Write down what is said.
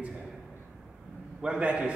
When Becky